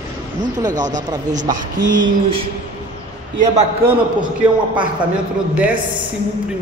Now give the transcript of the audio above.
Muito legal, dá para ver os barquinhos. E é bacana porque é um apartamento no 11º.